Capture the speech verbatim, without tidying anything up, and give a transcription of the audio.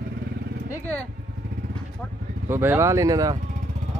ठीक है। तो भाईवाल इन्हें दा।